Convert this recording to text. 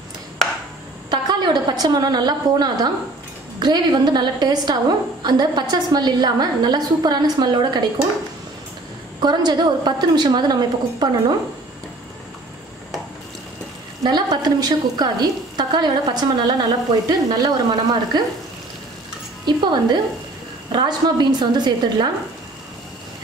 தக்காளியோட பச்சை மணம் நல்லா போனாதான் கிரேவி வந்து நல்லா டேஸ்ட்டாகவும் அந்த பச்சை ஸ்மெல் இல்லாமல் நல்லா சூப்பரான ஸ்மெல்லோட கிடைக்கும். குறைஞ்சது ஒரு 10 நிமிஷமாவது நம்ம இப்போ குக் பண்ணணும். நல்லா 10 நிமிஷம் குக் ஆகி தக்காளியோட பச்சை மணம்லாம் நல்லா போயிட்டு நல்ல ஒரு மணமாக இருக்குது. இப்போ வந்து ராஜ்மா பீன்ஸ் வந்து சேர்த்துடலாம்.